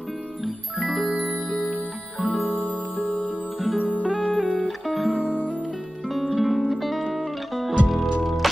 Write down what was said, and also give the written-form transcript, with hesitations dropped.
(no speech)